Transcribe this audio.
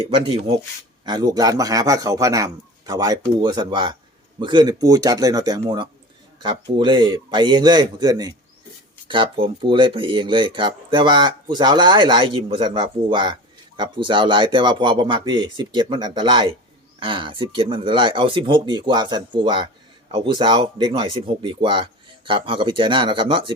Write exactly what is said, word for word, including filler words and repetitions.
วันที่หกอ่าลูกหลานมาหาผ้าเขาวผ้าน้ำถวายปู่ว่าซั่นว่าเมื่อคืนนี่ปู่จัดเลยเนาะแตงโมเนาะ ครับปู่เลยไปเองเลยเมื่อคืนนี่ ครับผมปู่เลยไปเองเลยครับ แต่ว่าผู้สาวหลายหลายยิ้มว่าซั่นว่าปู่ว่าครับผู้สาวหลายแต่ว่าพอบ่มักนี่สิบเจ็ดมันอันตรายอ่าสิบเจ็ดมันอันตรายเอาสิบหกดีกว่าซั่นปู่ว่าเอาผู้สาวเด็กน้อยสิบหกดีกว่าครับเฮาก็พิจารณาเนาะครับเนาะ